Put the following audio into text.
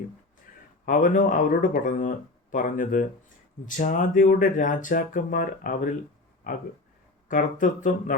അവനോ അവരോട് പറഞ്ഞത്, ജാതികളുടെ രാജാക്കന്മാർ അവരിൽ കർത്തൃത്വം.